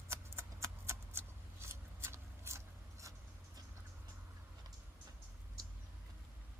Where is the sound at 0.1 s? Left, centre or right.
Right.